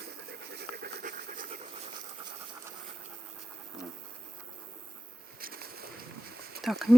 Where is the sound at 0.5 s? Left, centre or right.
Right.